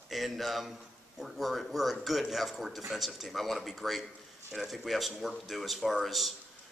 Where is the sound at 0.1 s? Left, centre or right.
Centre.